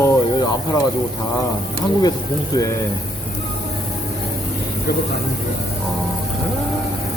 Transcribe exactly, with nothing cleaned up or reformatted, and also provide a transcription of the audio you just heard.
여기 안 팔아가지고 다 한국에서 공수해. 별것도 아닌데. 어.